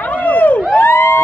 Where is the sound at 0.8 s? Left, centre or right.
Left.